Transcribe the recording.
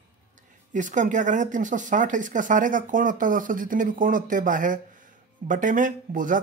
इसको हम क्या करेंगे 360, इसका सारे का कोण होता है दोस्तों, जितने भी कोण होते हैं बाहर बटे में भुजा।